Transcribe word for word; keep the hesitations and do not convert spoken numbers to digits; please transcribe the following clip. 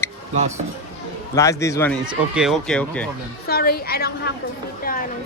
Last. Last this one is okay okay okay. Sorry, I don't have computer. I don't.